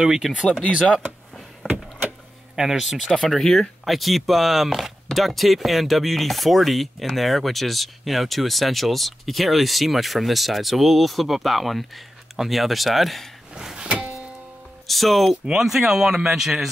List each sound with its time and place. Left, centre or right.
0.0 s speech: centre
1.7 s vehicle: right
2.5 s speech: centre
13.6 s music: centre
14.9 s speech: centre